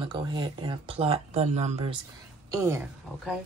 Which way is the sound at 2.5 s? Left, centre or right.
Centre.